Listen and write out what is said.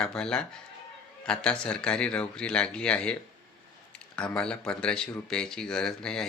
आम्हाला आता सरकारी नोकरी लागली आहे, आम्हाला 1500 रुपयाची गरज नाही आहे.